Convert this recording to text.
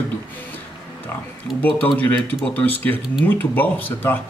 Tá? O botão direito e o botão esquerdo muito bom, você está